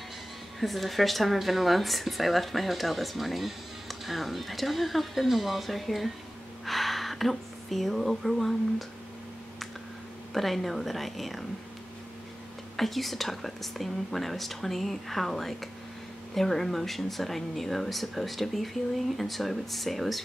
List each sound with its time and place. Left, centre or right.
0.6 s speech: centre
10.3 s speech: centre
12.7 s speech: centre